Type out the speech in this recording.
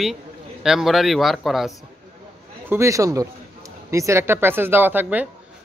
Embroidery work করা আছে, খুবই সুন্দর। নিচের একটা প্যাসেজ দেওয়া থাকবে।